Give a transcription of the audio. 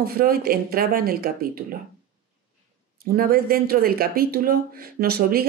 Freud entraba en el capítulo. Una vez dentro del capítulo, nos obliga